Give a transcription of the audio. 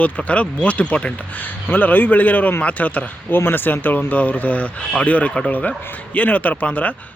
ಪ್ರಕಾರ most important. ಆಮೇಲೆ ರವಿ ಬೆಳಗೆರೆ ಅವರು ಒಂದು ಮಾತು ಹೇಳ್ತಾರೆ, ಓ ಮನಸ್ಸೆ ಅಂತೇಳಿ ಒಂದು ಅವ್ರದ್ದು ಆಡಿಯೋ ರೆಕಾರ್ಡ್ ಒಳಗೆ ಏನು ಹೇಳ್ತಾರಪ್ಪ ಅಂದ್ರೆ.